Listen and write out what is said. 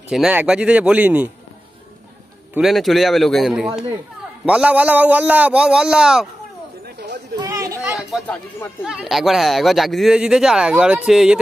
চেন্নাই একবার জিতেছে বলিনি, তুলে এনে চলে যাবে লোক এখান থেকে। বল দাও, বল দাও বাবু, বল দাও, বল দাও। একবার, হ্যাঁ, একবার জাগৃতিতে জিতেছে, আর একবার হচ্ছে ইয়েতে।